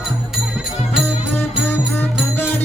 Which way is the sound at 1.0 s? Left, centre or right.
Left.